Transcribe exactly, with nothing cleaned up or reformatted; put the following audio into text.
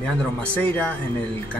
Leandro Maceira en el canal.